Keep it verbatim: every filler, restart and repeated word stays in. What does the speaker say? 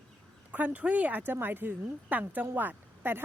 Country อาจจะหมายถึงต่างจังหวัด แต่ถ้า